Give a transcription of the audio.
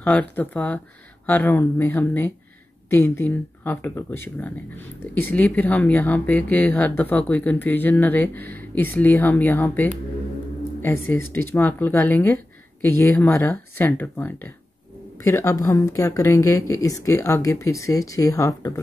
हर दफ़ा हर राउंड में हमने 3-3 half double crochet बनाने हैं। तो इसलिए फिर हम यहाँ पे कि हर दफ़ा कोई कंफ्यूजन न रहे, इसलिए हम यहाँ पे ऐसे स्टिच मार्क लगा लेंगे कि ये हमारा सेंटर पॉइंट है। फिर अब हम क्या करेंगे कि इसके आगे फिर से 6 हाफ डबल।